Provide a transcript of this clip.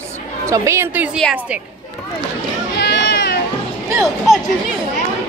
So be enthusiastic. Build a canoe.